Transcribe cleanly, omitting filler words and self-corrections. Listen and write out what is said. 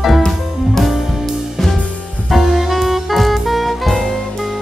(no speech)